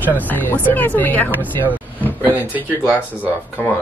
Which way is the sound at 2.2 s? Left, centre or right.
Right.